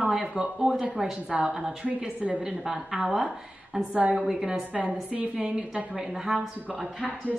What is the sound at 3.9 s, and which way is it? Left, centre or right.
Speech, right.